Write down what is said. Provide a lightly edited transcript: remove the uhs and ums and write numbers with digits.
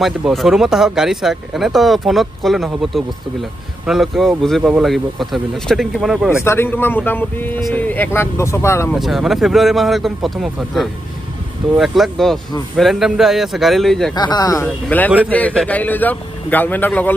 কমাই দিব। শ্ব'ৰুমত আহক, গাড়ী চাওক। এনেতো ফোনত ক'লে নহ'বতো, বস্তুবিলাক আপোনালোকেও বুজি পাব লাগিব কথাবিলাক। ষ্টাৰ্টিং কিমানৰ পৰা? ষ্টাৰ্টিং তোমাৰ মোটামুটি 1,10,000ৰ পৰা আৰম্ভ। আচ্ছা, মানে ফেব্ৰুৱাৰী মাহৰ একদম প্ৰথম অফাৰ দেই। তো 1,10,000। ভেলেণ্টাইন ডে আহি আছে, গাড়ী লৈ যাওক। ভেলেণ্টাইন ডে আহিছে, গাড়ী লৈ যাওক, গাৰ্লফ্ৰেণ্ডক লগত।